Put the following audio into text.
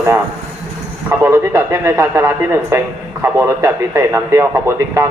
นะครับ ขบวนรถที่จอดเทียบในชานชาลาที่ 1 เป็นขบวนรถจัดพิเศษนำเที่ยวขบวนที่